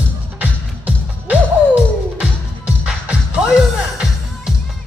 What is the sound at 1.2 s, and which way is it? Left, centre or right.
Music, right.